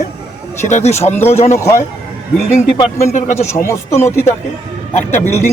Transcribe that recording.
সেটা যদি সন্দেহজনক হয়, বিল্ডিং ডিপার্টমেন্টের কাছে সমস্ত নথি থাকে, একটা বিল্ডিং।